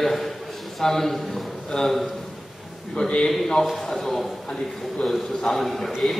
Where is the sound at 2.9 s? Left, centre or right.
Left.